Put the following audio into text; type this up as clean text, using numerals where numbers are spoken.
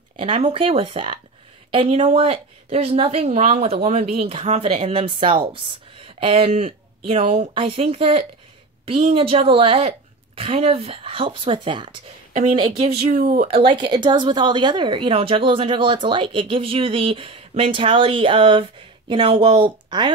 And I'm okay with that. And you know what? There's nothing wrong with a woman being confident in themselves. And, you know, I think that being a juggalette kind of helps with that. I mean, it gives you, like it does with all the other, you know, juggalos and juggalettes alike, it gives you the mentality of, you know, well,